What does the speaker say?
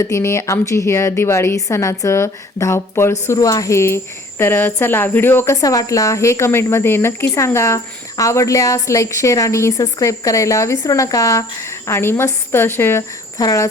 पद्धतीने आमची ही दिवाळी सणाचं धावपळ सुरू आहे. तर चला, व्हिडिओ कसा वाटला हे कमेंटमध्ये नक्की सांगा. आवडल्यास लाईक, शेअर आणि सबस्क्राईब करायला विसरू नका. आणि मस्त असे फराळाचं.